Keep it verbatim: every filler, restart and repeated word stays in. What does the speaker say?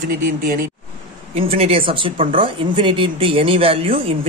Infinity into any இன்ஃபினிட்டியை substitute பண்றோம். Infinity into any value.